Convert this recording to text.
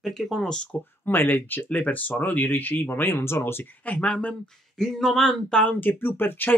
Perché conosco ormai le persone, io ricevo, ma io non sono così. Ma il 90 anche più per cento.